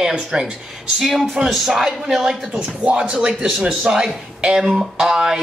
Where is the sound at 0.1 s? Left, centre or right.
Centre.